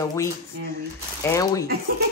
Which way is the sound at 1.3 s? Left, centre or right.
Centre.